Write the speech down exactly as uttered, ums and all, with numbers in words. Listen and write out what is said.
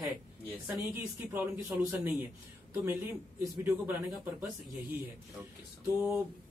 है। Yes, ऐसा नहीं है कि इसकी प्रॉब्लम की सॉल्यूशन नहीं है। तो मेनली इस वीडियो को बनाने का पर्पस यही है। Okay sir. तो।